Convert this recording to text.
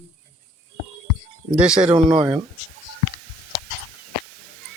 দেশের উন্নয়ন।